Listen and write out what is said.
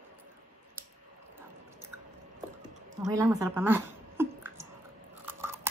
Okay lang, masarap naman.